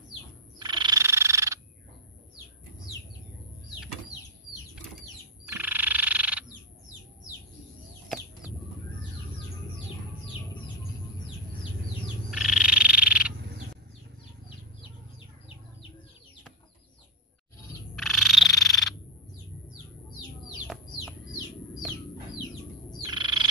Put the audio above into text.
(no speech)